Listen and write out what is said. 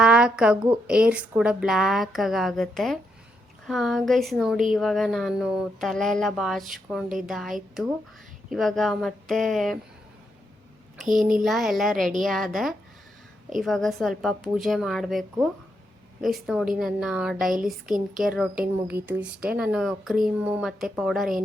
ಬ್ಲ್ಯಾಕಾಗು hairs ಕೂಡ ಬ್ಲ್ಯಾಕಾಗಿ ಆಗುತ್ತೆ. Guys ನೋಡಿ, ಇವಾಗ ನಾನು ತಲೆ ಎಲ್ಲ ಬಾಚ್ಕೊಂಡಿದ್ದಾಯಿತು. ಇವಾಗ ಮತ್ತೆ ಏನಿಲ್ಲ, ಎಲ್ಲ ರೆಡಿ ಆದೆ. ಇವಾಗ ಸ್ವಲ್ಪ ಪೂಜೆ ಮಾಡಬೇಕು. ಗೈಸ್ ನೋಡಿ, ನನ್ನ daily skin care routine ಮುಗೀತು ಇಷ್ಟೇ. ನಾನು ಕ್ರೀಮು ಮತ್ತು ಪೌಡರ್ ಏನು.